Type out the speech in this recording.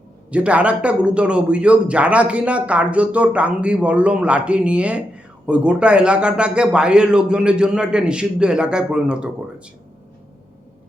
যেটা আর একটা গুরুতর অভিযোগ, যারা কিনা কার্যত টাঙ্গি বল্লম লাঠি নিয়ে ওই গোটা এলাকাটাকে বাইরের লোকজনের জন্য একটা নিষিদ্ধ এলাকায় পরিণত করেছে।